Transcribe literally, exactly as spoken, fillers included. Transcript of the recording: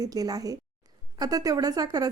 घेतलेला आहे. आता तेवढाच आकाराचा.